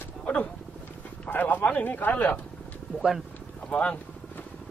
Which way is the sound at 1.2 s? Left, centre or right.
Left.